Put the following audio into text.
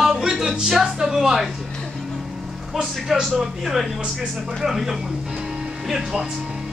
А вы тут часто бываете? После каждого пира или воскресной программы я в мыло. Лет 20.